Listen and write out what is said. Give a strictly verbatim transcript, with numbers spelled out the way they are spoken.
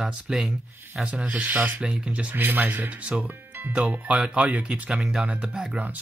Starts playing. As soon as it starts playing, you can just minimize it so the audio keeps coming down at the background.